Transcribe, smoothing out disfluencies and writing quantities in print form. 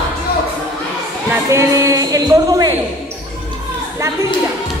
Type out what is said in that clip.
La tiene el Cordovero. La tira.